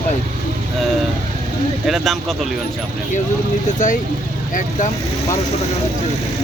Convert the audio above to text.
ভাই। এটার দাম কত লিবেন আপনি? কেউ যদি নিতে চাই একদম 1200 টাকা হচ্ছে।